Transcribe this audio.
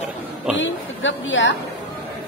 Ini tegap dia.